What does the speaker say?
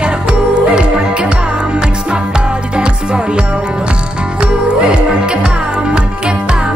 Ooh, makeba makes my body dance for you. Ooh, makeba, makeba.